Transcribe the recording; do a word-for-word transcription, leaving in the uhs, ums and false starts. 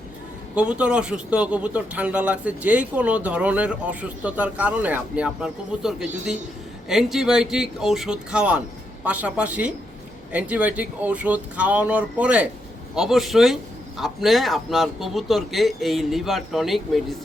কবুতর অসুস্থ, কবুতর ঠান্ডা লাগছে, যেই কোনো ধরনের অসুস্থতার কারণে আপনি আপনার কবুতরকে যদি অ্যান্টিবায়োটিক ঔষধ খাওয়ান, পাশাপাশি অ্যান্টিবায়োটিক ঔষধ খাওয়ানোর পরে অবশ্যই আপনি আপনার কবুতরকে এই liver tonic medicine.